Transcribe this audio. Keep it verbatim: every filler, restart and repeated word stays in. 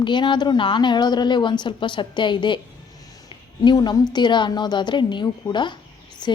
ನಿಮಗೇನಾದರೂ ನಾನು ಹೇಳೋದ್ರಲ್ಲೇ ಒಂದು ಸ್ವಲ್ಪ ಸತ್ಯ ಇದೆ, ನೀವು ನಂಬ್ತೀರಾ ಅನ್ನೋದಾದರೆ ನೀವು ಕೂಡ.